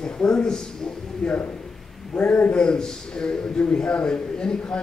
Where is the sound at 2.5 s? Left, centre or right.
Left.